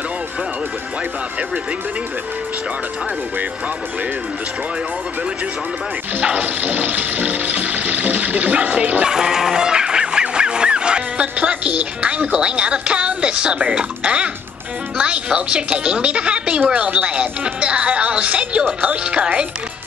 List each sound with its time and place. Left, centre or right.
6.1 s music: right
9.0 s goose: centre
15.0 s speech: right